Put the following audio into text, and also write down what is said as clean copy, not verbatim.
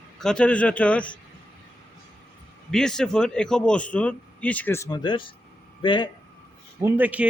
Katalizatör 1.0 EcoBoost'un iç kısmıdır ve bundaki